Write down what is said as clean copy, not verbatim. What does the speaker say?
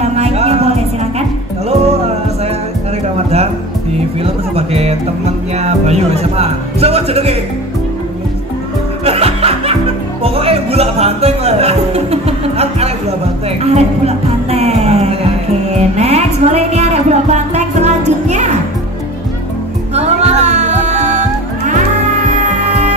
Mic-nya boleh silakan. Halo, saya Ari Ramadan di film sebagai temannya Bayu SMA. Siapa jenenge? Pokoknya Bulak Banteng lah. Arek Bulak Banteng. Arek Bulak Banteng. Oke, next boleh ini Arek Bulak Banteng selanjutnya. Halo malam. Hai.